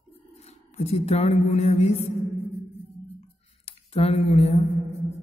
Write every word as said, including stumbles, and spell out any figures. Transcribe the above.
પછી ત્રણ ગુણ્યા વીસ, ત્રણ ગુણ્યા.